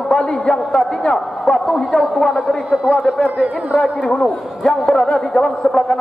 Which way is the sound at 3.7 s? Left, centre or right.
Centre.